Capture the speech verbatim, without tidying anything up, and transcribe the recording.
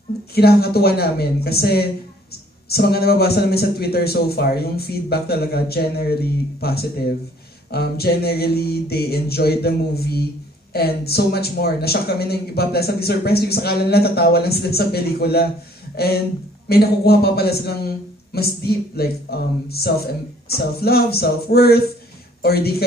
Kinakatuwa namin kasi sa mga nababasa namin sa Twitter so far, yung feedback talaga generally positive. Um, generally, they enjoyed the movie and so much more. Na-shock kami ng iba, pleasantly surprised, yung akala nila tatawa lang sila sa pelikula. And may nakukuha pa pala silang mas deep, like um, self self-love, self-worth, or di.